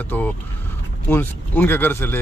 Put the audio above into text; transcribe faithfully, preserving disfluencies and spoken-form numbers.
तो उन उनके घर से ले।